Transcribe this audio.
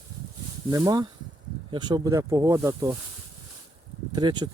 Нема. Якщо буде погода, то 3-4.